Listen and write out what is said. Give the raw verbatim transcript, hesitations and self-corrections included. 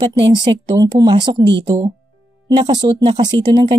Na insekto ang pumasok dito. Nakasuot na kasi ito ng